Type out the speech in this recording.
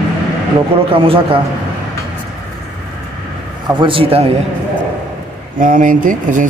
Lo colocamos acá a fuercita, mira. Nuevamente es